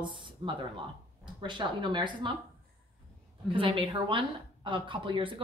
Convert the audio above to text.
Mother-in-law. Rochelle, you know Maris's mom? Because I made her one a couple years ago.